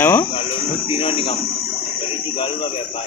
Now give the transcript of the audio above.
ගල් වලුත් තියෙනවා නිකන්. ඉපරිචි ගල් වගේ.